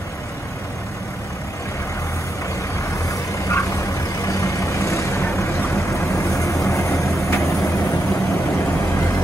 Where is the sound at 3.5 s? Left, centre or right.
Left.